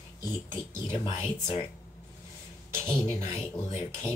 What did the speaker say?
The Edomites or Canaanite, well, they're